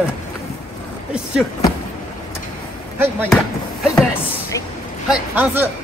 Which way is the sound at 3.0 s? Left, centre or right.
Centre.